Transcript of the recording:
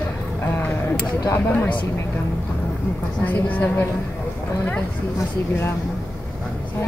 Di situ Abah masih megang tangan muka saya, masih bisa berkomunikasi, masih bilang.